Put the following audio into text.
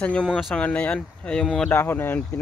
Yung mga sanga na yan, ay yung mga dahon na yan.